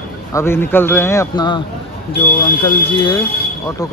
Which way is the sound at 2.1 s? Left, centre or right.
Left.